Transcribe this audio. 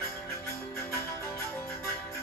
(no speech)